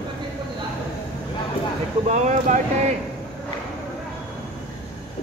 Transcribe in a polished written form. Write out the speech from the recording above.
Ito ba, Barte?